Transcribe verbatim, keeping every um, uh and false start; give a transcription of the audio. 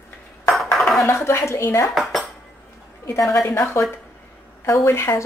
غناخذ واحد الإناء. إذا غادي ناخذ أول حاجة.